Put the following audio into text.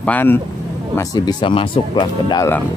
Depan masih bisa masuklah ke dalam.